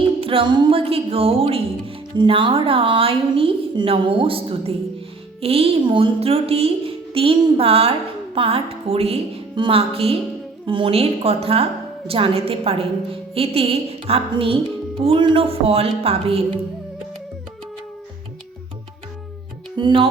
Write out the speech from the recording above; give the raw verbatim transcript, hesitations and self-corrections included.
ত্র্যম্বকে গৌরী নারায়ণী নমস্তুতে। এই মন্ত্রটি তিনবার পাঠ করে মাকে মনের কথা জানাতে পারেন, এতে আপনি পূর্ণ ফল পাবেন।